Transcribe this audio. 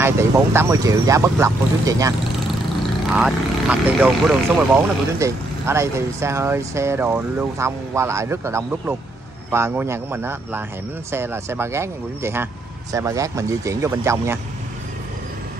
2 tỷ 480 triệu giá bất lộc cô chú chị nha. Ở mặt tiền đường của đường số 14 này cô chú chị. Ở đây thì xe hơi, xe đồ lưu thông qua lại rất là đông đúc luôn. Và ngôi nhà của mình á, là hẻm xe là xe ba gác nha cô chú chị ha. Xe ba gác mình di chuyển vô bên trong nha.